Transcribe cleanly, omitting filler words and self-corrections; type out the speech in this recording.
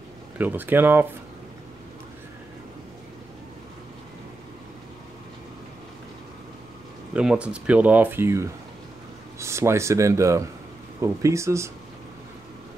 Peel the skin off. Then once it's peeled off, you slice it into little pieces.